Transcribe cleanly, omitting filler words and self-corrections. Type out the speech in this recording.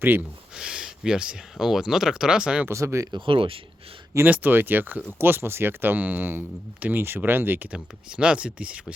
Преміум версія. От. Но трактора самі по собі хороші. І не стоять як космос, як там інші бренди, які там по 18 тисяч, по